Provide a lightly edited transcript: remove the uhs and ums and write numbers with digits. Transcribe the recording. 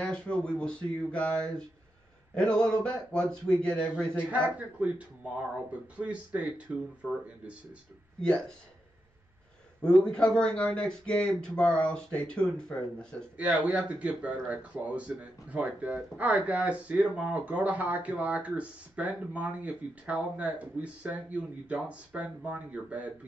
Nashville. We will see you guys in a little bit once we get everything up. Technically tomorrow, but please stay tuned for In the System. Yes. We will be covering our next game tomorrow. Stay tuned for In the System. Yeah, we have to get better at closing it like that. All right, guys, see you tomorrow. Go to Hockey Locker. Spend money. If you tell them that we sent you and you don't spend money, you're bad people.